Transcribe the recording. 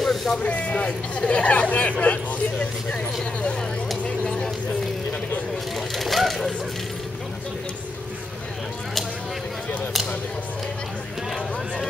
Covered in snakes.